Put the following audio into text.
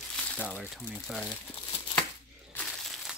$1.25.